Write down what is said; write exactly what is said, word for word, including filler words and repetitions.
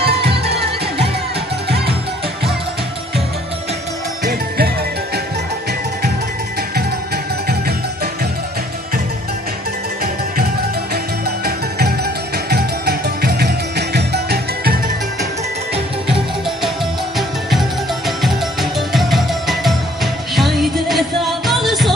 Haydi.